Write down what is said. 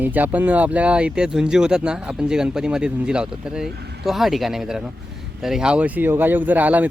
जे आपण आपल्या इथे झुंजी होतात ना, आपण जे गणपतीमध्ये झुंजी लावतो, तर तो हा ठिकाण आहे मित्रांनो. तर ह्या वर्षी योगायोग जर आला.